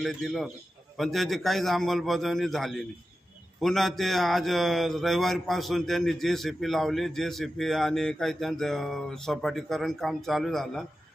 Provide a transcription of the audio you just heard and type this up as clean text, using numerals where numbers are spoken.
दिलं होतं, पण त्याची काहीच अंमलबजावणी झाली नाही. पुन्हा ते आज रविवारपासून त्यांनी JCB लावले, JCB आणि काही त्यांचं सपाटीकरण काम चालू झालं.